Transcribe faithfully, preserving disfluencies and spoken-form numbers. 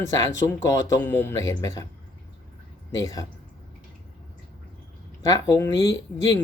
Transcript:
สารซุ้มกอตรงมุมนะเห็นไหมครับ นี่ครับ พระองค์นี้ยิ่ง